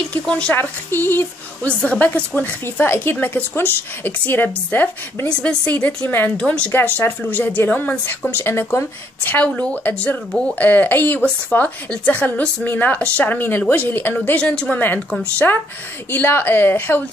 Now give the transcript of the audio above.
كيكون شعر خفيف والزغبه كتكون خفيفة، أكيد ما كتكونش كثيرة بزاف. بالنسبة للسيدات اللي ما عندهمش كاع الشعر في الوجه ديالهم، ما ننصحكمش انكم تحاولوا تجربوا اي وصفه للتخلص من الشعر من الوجه، لأنه déjà نتوما ما عندكمش الشعر. الا حاولتوا.